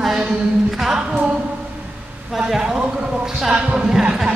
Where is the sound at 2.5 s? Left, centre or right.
Centre.